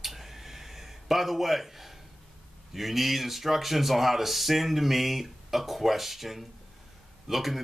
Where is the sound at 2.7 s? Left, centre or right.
Centre.